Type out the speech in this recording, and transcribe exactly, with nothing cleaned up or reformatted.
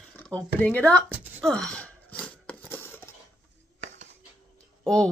Opening it up. Ugh. Oh.